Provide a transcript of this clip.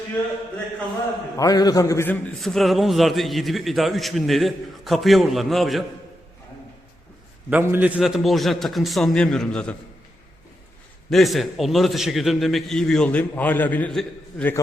Direkt kaza yapıyor. Aynen öyle kanka, bizim sıfır arabamız vardı. 7 daha 3000'deydi. Kapıya vurdular. Ne yapacağım? Ben bu milleti zaten bu orijinal takıntısı anlayamıyorum zaten. Neyse, onlara teşekkür ederim. Demek iyi bir yoldayım. Hala beni.